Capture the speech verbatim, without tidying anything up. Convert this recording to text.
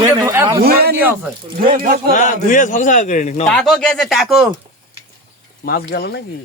ধুয়ে ঝকঝকা করে নি। টাকো গেছে টাকো। মাছ গেল নাকি?